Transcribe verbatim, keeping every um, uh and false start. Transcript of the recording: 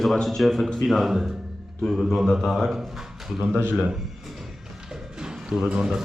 Zobaczycie efekt finalny. Tu wygląda tak, wygląda źle. Tu wygląda.